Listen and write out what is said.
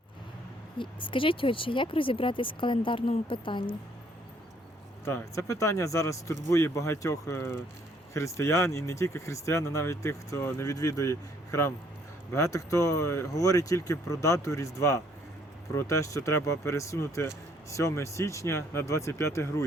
Скажіть, отче, як розібратись в календарному питанні? Так, це питання зараз турбує багатьох християн, і не тільки християн, а навіть тих, хто не відвідує храм. Багато хто говорить тільки про дату Різдва, про те, що треба пересунути 7 січня на 25 грудня.